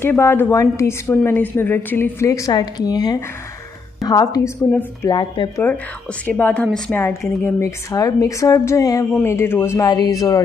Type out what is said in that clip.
के बाद 1 टीस्पून मैंने इसमें red chilli flakes add किए हैं, half teaspoon of black pepper. उसके बाद हम इसमें ऐड करेंगे mix herb. Mix herb जो है वो मेरे रोज़मेरीज और।